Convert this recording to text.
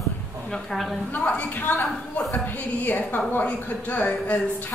Not currently. Not, you can't import a PDF, but what you could do is